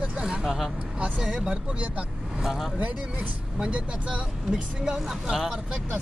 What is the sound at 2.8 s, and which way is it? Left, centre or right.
Speech, right.